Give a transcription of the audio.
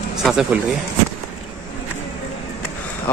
सांसें फूल रही है।